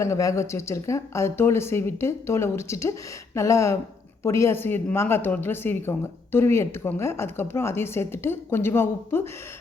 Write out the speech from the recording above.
வேக வச்சு வச்சுருக்கேன். அது தோலை சீவிட்டு தோலை உரிச்சிட்டு நல்லா பொடியாக மாங்காய் தோலத்தில் சீவிக்கோங்க, துருவி எடுத்துக்கோங்க. அதுக்கப்புறம் அதையும் சேர்த்துட்டு கொஞ்சமாக உப்பு,